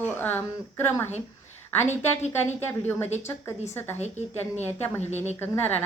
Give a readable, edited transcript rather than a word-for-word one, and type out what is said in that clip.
क्रम आहे. आणि त्या ठिकाणी त्या व्हिडिओमध्ये चक्क दिसत आहे की त्यांनी त्या महिलेने कंगना.